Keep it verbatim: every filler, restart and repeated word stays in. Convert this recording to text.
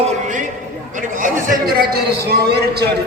మనకి ఆదిశంకరాచార్య స్వామి వారు ఇచ్చారు.